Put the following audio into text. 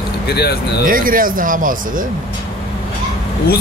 Грязный. Не грязный hammasi-da.